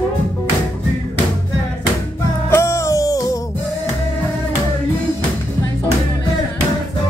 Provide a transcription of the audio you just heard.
Oh.